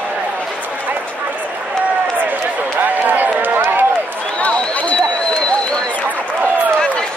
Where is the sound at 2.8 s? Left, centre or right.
Right.